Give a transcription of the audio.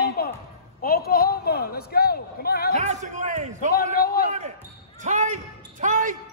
Oklahoma, Oklahoma, let's go. Come on, Alex. Passing lanes. Come on, Noah. Run it. Tight, tight.